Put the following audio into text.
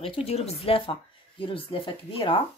بغيتو ديروا بزلافه، ديروا بزلافه كبيرة.